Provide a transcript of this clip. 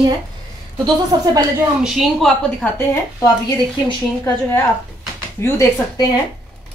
है। तो दोस्तों सबसे पहले जो है हम मशीन को आपको दिखाते हैं। तो आप ये देखिए मशीन का जो है आप व्यू देख सकते हैं।